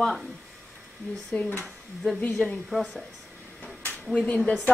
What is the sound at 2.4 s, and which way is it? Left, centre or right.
Speech, centre.